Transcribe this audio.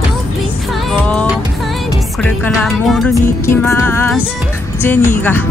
これからモールに行きます。ジェニーが。